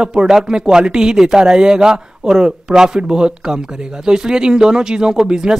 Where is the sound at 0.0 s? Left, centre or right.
Centre.